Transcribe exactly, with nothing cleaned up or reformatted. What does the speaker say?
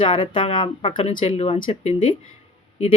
జాగ్రత్తగా పక్క నుంచి వెళ్ళు అని చెప్పింది. ఇదే.